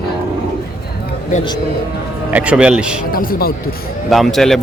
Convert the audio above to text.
42 পড়লো। 142। দাম ছিল 72। দাম চাইলে।